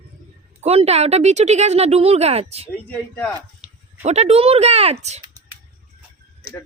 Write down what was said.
কোনটা? ওটা বিচুটি গাছ না ডুমুর গাছ? এই যে এইটা। ওটা ডুমুর গাছ। এটা।